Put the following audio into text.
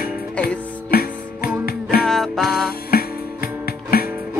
Es is wunderbar.